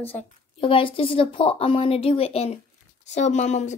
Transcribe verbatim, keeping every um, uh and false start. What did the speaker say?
One sec. Yo guys, this is the pot I'm gonna do it in. So my mom's.